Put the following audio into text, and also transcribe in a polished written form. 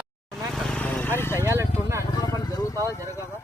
మరి దయ్యాలు ఎట్లున్నాయి, అనుకున్న పని జరుగుతుందా జరగదా?